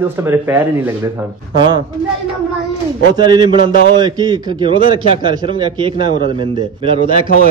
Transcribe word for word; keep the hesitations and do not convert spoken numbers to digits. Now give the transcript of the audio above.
उस मेरे पैर ही नहीं लगते सन। हाँ ओ तेरी नहीं बनांदा ओए की की रोजा रखया कर, शर्म गया केक ना हो रहा मैंने मेरा रोजा खाओ।